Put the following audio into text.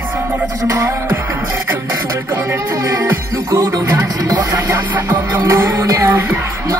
멀어지지 마. 끔찍한 내 손을 꺼낼 테니 누구도 닿지 못할 약사 없던 문이야.